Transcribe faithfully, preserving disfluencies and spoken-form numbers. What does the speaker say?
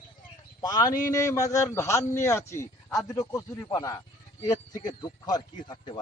পানি নেই মাগার ধান নিয়ে আছি, আর দুটো কচুরি পানা, এর থেকে দুঃখ আর কি থাকতে পারে?